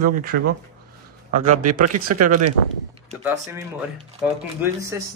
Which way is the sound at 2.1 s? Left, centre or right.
Right.